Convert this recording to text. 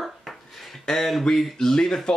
And we leave it for